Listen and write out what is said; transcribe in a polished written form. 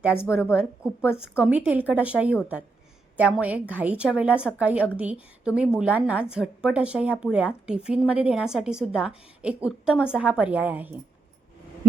त्याचबरोबर खूपच कमी तेलकट अशाही होतात. त्यामुळे घाईच्या वेळेला सकाळी अगदी तुम्ही मुलांना झटपट अशा ह्या पुऱ्या टिफिनमध्ये देण्यासाठी सुद्धा एक उत्तम असा हा पर्याय आहे.